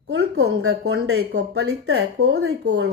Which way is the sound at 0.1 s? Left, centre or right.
Right.